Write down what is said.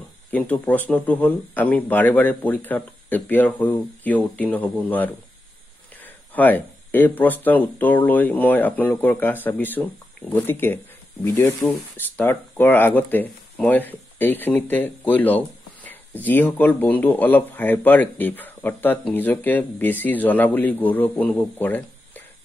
কিন্তু প্ৰশ্নটো হ'ল, আমি বাৰে বাৰে পৰীক্ষাত এপিয়াৰ হৈও কিয় উত্তীৰ্ণ হ'ব নোৱাৰোঁ? হয়, এই প্ৰশ্নৰ উত্তৰলৈ মই আপোনালোকৰ কাষ চাপিছোঁ। গতিকে ভিডিঅ'টো ষ্টাৰ্ট কৰাৰ আগতে মই এইখিনিতে কৈ লওঁ, যিসকল বন্ধু অলপ হাইপাৰ এক্টিভ, অৰ্থাৎ নিজকে বেছি জনা বুলি গৌৰৱ অনুভৱ কৰে।